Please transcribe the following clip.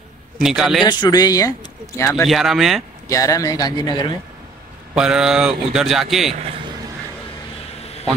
निकाले। स्टूडियो ही है यहाँ पर, 11 में है, 11 में गांधीनगर में। पर उधर जाके।